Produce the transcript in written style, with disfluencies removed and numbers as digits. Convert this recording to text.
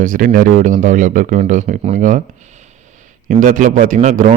சரி, நிறைய வீடுங்க வந்து அவைலபிள் இருக்குது. விண்டோஸ் பண்ணிக்கோங்க. இந்த இடத்துல பார்த்தீங்கன்னா கிரவுண்ட்.